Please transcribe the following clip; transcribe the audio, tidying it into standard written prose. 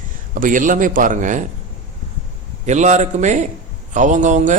அப்போ எல்லாமே பாருங்கள், எல்லாருக்குமே அவங்கவுங்க.